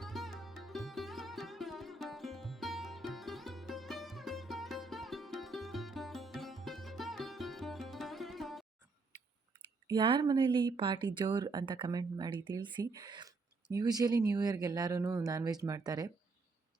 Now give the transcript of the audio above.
ಯಾರ ಮನೇಲಿ ಪಾರ್ಟಿ ಜೋರು ಅಂತ ಕಮೆಂಟ್ ಮಾಡಿ ತಿಳಿಸಿ. ಯೂಶ್ವಲಿ ನ್ಯೂ ಇಯರ್ಗೆ ಎಲ್ಲರೂ ನಾನ್ ವೆಜ್ ಮಾಡ್ತಾರೆ.